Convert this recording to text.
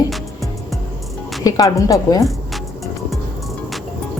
हे काढून टाकूया.